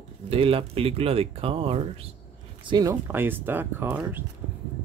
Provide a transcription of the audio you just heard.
De la película de Cars. Sí, ¿no? Ahí está, Cars.